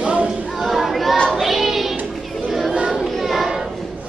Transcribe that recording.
Going to.